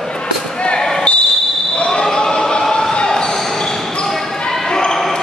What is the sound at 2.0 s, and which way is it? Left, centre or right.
Choir, centre.